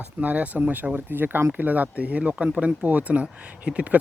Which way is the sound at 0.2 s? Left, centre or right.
Right.